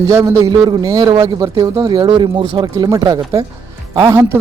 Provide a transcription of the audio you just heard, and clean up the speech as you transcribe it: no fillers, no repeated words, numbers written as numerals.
ಪಂಜಾಬಿಂದ ಇಲ್ಲಿವರೆಗೂ ನೇರವಾಗಿ ಬರ್ತೀವಿ ಅಂತಂದ್ರೆ 2,500-3,000 ಕಿಲೋಮೀಟ್ರ್ ಆಗುತ್ತೆ. ಆ ಹಂತದ.